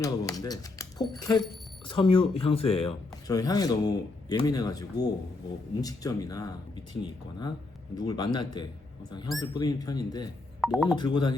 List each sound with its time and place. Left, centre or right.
0.0 s speech: centre
10.6 s speech: centre
10.8 s speech: centre